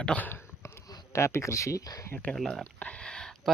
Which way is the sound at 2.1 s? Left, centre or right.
Left.